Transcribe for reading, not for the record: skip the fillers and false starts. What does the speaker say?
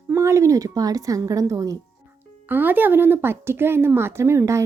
മാളുവിന് ഒരുപാട് സങ്കടം തോന്നി. ആദ്യം അവനൊന്ന് പറ്റിക്കുക എന്ന് മാത്രമേ ഉണ്ടായിരുന്നുള്ളൂ.